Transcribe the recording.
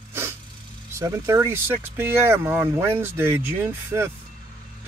7:36 p.m. on Wednesday, June 5th,